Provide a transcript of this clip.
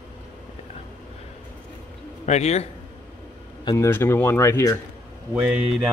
Right here. And there's gonna be one right here, way down.